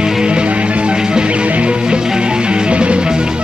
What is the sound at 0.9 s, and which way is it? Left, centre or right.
Music, right.